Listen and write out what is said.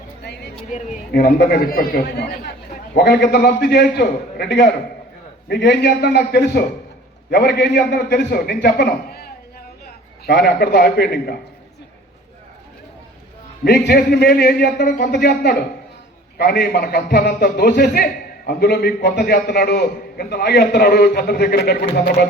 నేను అందరినీ రిక్వెస్ట్ చేస్తున్నాను, ఒకరికిద్దరు లబ్ధి చేయొచ్చు. రెడ్డి గారు మీకు ఏం చేస్తున్నాడు నాకు తెలుసు, ఎవరికి ఏం చేస్తున్నాడో తెలుసు, నేను చెప్పను. కానీ అక్కడితో ఆపేయండి. ఇంకా మీకు చేసిన మేలు ఏం చేస్తున్నాడు, కొంత చేస్తున్నాడు, కానీ మన కష్టాన్నంతా దోసేసి అందులో మీకు కొంత చేస్తున్నాడు, ఎంత లాగేస్తున్నాడు చంద్రశేఖర్ రెడ్డి కూడా సందర్భంగా.